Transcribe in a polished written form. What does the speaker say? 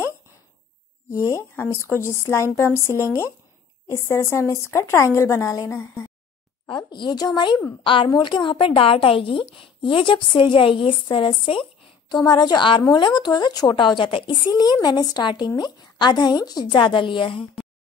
ये हम इसको जिस लाइन पे हम सिलेंगे इस तरह से हमें इसका ट्रायंगल बना लेना है। अब ये जो हमारी आर्म होल के वहाँ पे डार्ट आएगी, ये जब सिल जाएगी इस तरह से तो हमारा जो आर्म होल है वो थोड़ा सा छोटा हो जाता है, इसीलिए मैंने स्टार्टिंग में आधा इंच ज़्यादा लिया है।